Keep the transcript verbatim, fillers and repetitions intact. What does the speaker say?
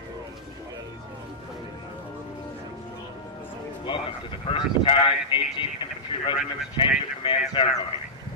Welcome to the first Battalion, eighteenth Infantry Regiment's Change of Command Ceremony.